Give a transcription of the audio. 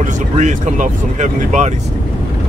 This debris is coming off of some heavenly bodies.